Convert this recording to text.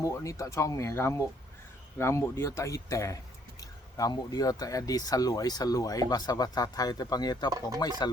Rambuk ni tok come, rambuk dio tok hite. Rambuk dio tok jadi สลวย สลวย, bahaso-bahaso Thai tu panggil tu ผมไม่สล